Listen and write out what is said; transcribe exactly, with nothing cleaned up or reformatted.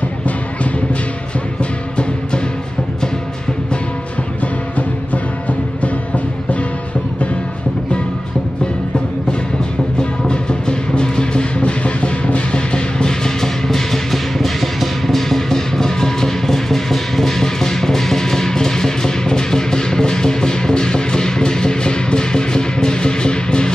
(no speech)